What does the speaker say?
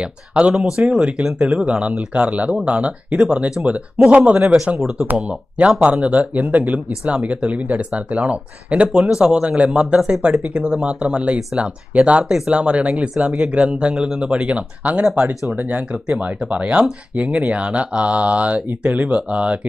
അതുകൊണ്ട് മുസ്ലിങ്ങൾ ഒരിക്കലും തെളിവ് കാണാൻ നിൽക്കാറില്ല. അതുകൊണ്ടാണ് ഇത് പറഞ്ഞേച്ചും പോയത്. മുഹമ്മദിനെ വിഷം കൊടുത്ത് കൊന്നോ? ഞാൻ പറഞ്ഞത് എന്തെങ്കിലും ഇസ്ലാമിക തെളിവിന്റെ അടിസ്ഥാനത്തിലാണോ? എന്റെ പൊന്നു സഹോദരങ്ങളെ, മദ്രസയിൽ പഠിപ്പിക്കുന്നത് മാത്രമല്ല ഇസ്ലാം. യഥാർത്ഥ ഇസ്ലാം അറിയണമെങ്കിൽ ഇസ്ലാമിക ഗ്രന്ഥങ്ങളിൽ നിന്ന് പഠിക്കണം. അങ്ങനെ പഠിച്ചുകൊണ്ട് ഞാൻ കൃത്യമായിട്ട് പറയാം എങ്ങനെയാണ് ഈ തെളിവ്.